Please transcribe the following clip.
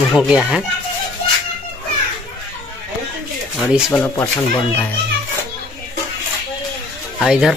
हो गया है और इस वाला पर्सन बन रहा है। और इधर।